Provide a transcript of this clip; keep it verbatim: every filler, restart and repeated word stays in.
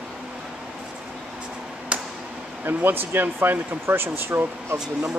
And once again, find the compression stroke of the number.